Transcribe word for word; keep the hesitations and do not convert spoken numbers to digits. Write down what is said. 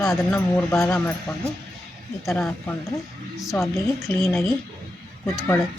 ಅದನ್ನು ಮೂರು ಭಾಗ ಮಾಡಿಕೊಂಡು ಈ ಥರ ಹಾಕ್ಕೊಂಡ್ರೆ ಸೊ ಅಲ್ಲಿಗೆ ಕ್ಲೀನಾಗಿ ಕೂತ್ಕೊಳ್ಳುತ್ತೆ.